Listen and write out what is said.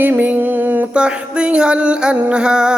من تحتها الأنهار.